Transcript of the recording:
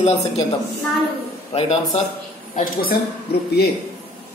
జిల్లాల సంఖ్య ఎంత? 4. Right answer. Next question group A.